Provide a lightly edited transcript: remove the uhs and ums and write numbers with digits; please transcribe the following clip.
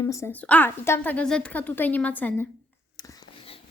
Ma sensu. A, i tamta gazetka tutaj nie ma ceny.